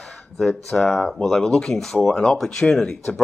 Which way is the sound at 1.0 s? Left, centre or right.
Centre.